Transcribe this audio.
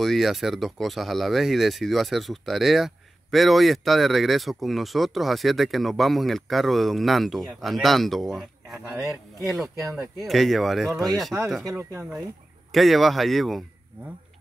Podía hacer dos cosas a la vez y decidió hacer sus tareas, pero hoy está de regreso con nosotros, así es de que nos vamos en el carro de don Nando, andando. A saber qué es lo que anda aquí. ¿Qué llevaré esta Solo ella sabe qué es lo que anda ahí. ¿Qué llevas allí, vos? ¿No?